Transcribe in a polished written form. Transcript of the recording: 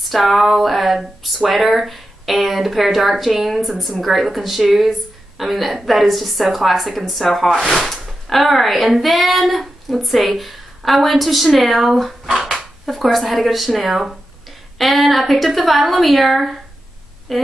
Style sweater and a pair of dark jeans and some great looking shoes. I mean, that is just so classic and so hot. Alright, and then, let's see, I went to Chanel. Of course, I had to go to Chanel. And I picked up the Vitalumiere.